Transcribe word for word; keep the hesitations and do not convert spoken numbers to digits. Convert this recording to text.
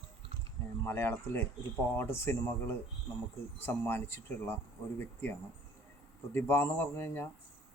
മലയാളത്തിലെ ഒരുപാട് സിനിമകൾ നമുക്ക് സമ്മാനിച്ചിട്ടുള്ള ഒരു വ്യക്തിയാണ്. പ്രതിഭ എന്ന് പറഞ്ഞു കഴിഞ്ഞാൽ.